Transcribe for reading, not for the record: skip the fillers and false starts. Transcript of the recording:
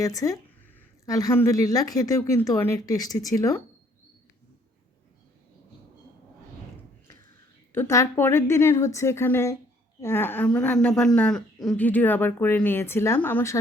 গেছে। আলহামদুলিল্লাহ, খেতেও কিন্তু অনেক টেস্টি ছিল। তো তারপরের দিনের হচ্ছে এখানে আমরা রান্নাবান্নার ভিডিও আবার করে নিয়েছিলাম। আমার।